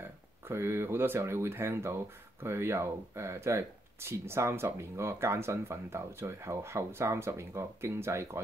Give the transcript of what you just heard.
佢好多時候你會聽到佢由即係前30年嗰個艱辛奮鬥，最後後30年個經濟改。